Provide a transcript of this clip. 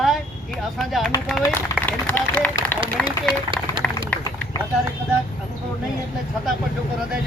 એ અસાંજા અનુભવ इन સાથે ऐं मिणी खे વધારે કદાચ અનુભવ નહીં, એટલે છતાં પણ જેકો હૃદય.